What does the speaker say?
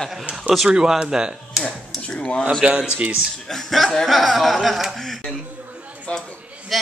Let's rewind that. Yeah, let's rewind. I'm done, skis. So everybody's folded. And fuck them.